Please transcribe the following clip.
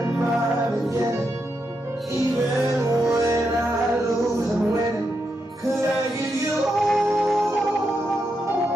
My beginning, even when I lose, I'm winning. 'Cause I give you all.